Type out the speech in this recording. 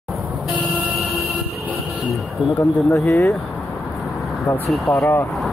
Tuna kan dinna hi Dalsingpara.